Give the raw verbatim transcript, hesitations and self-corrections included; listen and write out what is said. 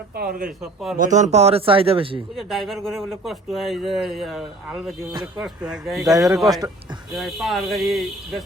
পাওয়ার গাড়ি সব পাওয়ার। বর্তমান পাওয়ারের চাহিদা বেশি। ওই যে ড্রাইভার করে বলে কষ্ট হয়, যে আলবাদি বলে কষ্ট হয়। ড্রাইভারের কষ্ট। পাওয়ার গাড়ি।